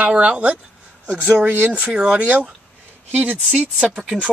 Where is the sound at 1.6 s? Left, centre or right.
Right.